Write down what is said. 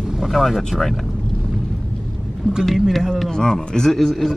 What can I get you right now? You can leave me the hell alone. I don't know. Is it?